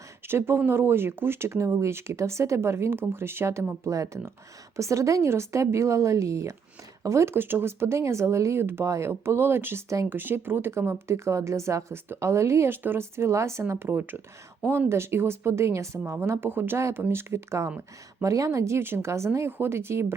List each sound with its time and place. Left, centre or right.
0.3 s speech: right